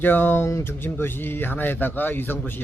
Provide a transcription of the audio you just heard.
행정 중심 도시 하나에다가 위성도시.